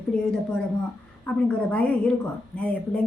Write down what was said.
எப்படி எழுத போகிறோமோ அப்படிங்கிற பயம் இருக்கும் நிறைய பிள்ளைங்க.